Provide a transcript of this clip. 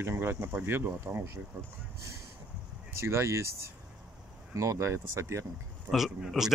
Будем играть на победу, а там уже как всегда есть. Но да, это соперник. Поэтому.